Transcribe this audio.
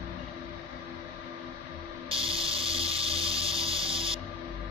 (no speech)